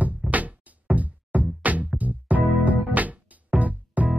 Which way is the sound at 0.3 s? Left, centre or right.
Right.